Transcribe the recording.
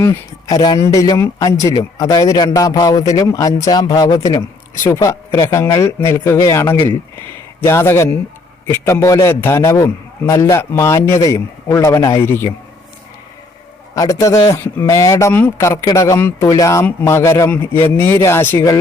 രണ്ടിലും അഞ്ചിലും, അതായത് രണ്ടാം ഭാവത്തിലും അഞ്ചാം ഭാവത്തിലും ശുഭഗ്രഹങ്ങൾ നിൽക്കുകയാണെങ്കിൽ ജാതകൻ ഇഷ്ടം പോലെ ധനവും നല്ല മാന്യതയും ഉള്ളവനായിരിക്കും. അടുത്തത് മേടം, കർക്കിടകം, തുലാം, മകരം എന്നീ രാശികൾ.